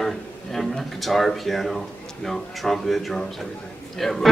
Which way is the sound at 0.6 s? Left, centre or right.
Centre.